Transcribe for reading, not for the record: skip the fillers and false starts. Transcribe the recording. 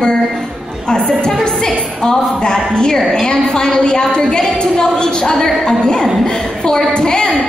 September 6th of that year. And finally, after getting to know each other again for 10